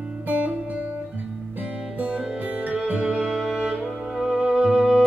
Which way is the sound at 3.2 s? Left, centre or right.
Centre.